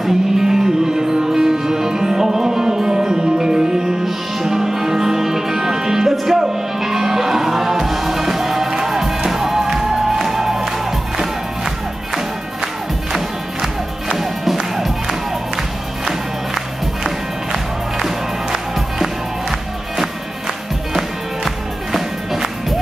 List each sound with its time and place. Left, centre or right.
0.0 s music: centre
13.1 s music: centre
14.1 s music: centre
17.0 s music: centre
21.9 s music: centre